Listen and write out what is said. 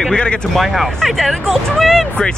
We got to get to my house. Identical twins. Grace,